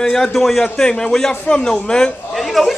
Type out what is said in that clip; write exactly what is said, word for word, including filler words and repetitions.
Man, y'all doing your thing, man. Where y'all from, though, man? Yeah, you know, we